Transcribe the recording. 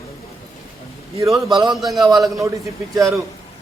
ఈరోజు బలవంతంగా వాళ్ళకు నోటీస్ ఇప్పించారు.